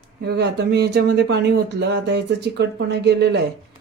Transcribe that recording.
हे बघा, आता मी याच्यामध्ये पाणी ओतलं. आता याचा चिकटपणा गेलेला आहे.